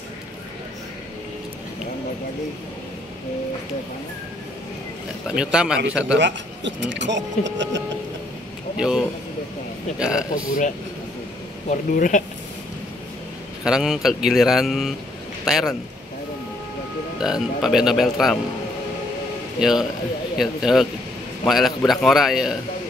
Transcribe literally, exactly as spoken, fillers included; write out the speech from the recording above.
Sekarang balik lagi ke Stefano. Ya, Tam hitam ah bisa tam. Yuk. Ya. Gura. Wardura. Sekarang giliran Tyron dan Fabiano Beltrame. Yo, yo, yo. Mau eleh ke budak ngora ya.